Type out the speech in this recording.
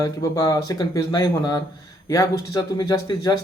की बाबा second phase नाही होणार, या गोष्टीचा तुम्ही जास्तीत जास्त.